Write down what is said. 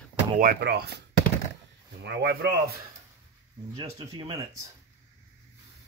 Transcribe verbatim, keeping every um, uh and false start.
I'm gonna wipe it off. And when I wipe it off, in just a few minutes,